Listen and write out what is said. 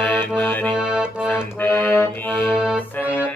मरी संदेली।